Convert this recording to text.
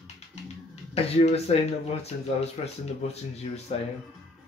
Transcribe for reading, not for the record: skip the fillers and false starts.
As you were saying the buttons, I was pressing the buttons you were saying.